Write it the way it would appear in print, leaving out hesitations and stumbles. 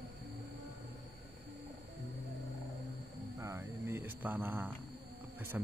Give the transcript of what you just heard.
Nah, ini istana.